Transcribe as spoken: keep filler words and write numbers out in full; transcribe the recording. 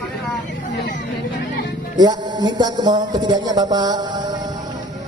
Ya, minta mohon kesediaannya Bapak.